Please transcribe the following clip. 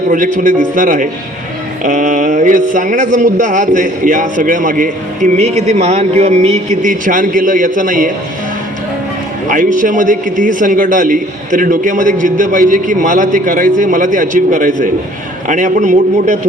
प्रोजेक्ट्समध्ये दिसणार आहे. हे सांगण्याचा मुद्दा हाच आहे या सगळ्यामागे की मी किती महान किंवा मी किती छान केलं याचा नाही आहे. आयुष्यामध्ये कितीही संकट आली तरी डोक्यामध्ये एक जिद्द पाहिजे की मला ते करायचं आहे, मला ते अचीव करायचं आहे आणि आपण मोठमोठ्या.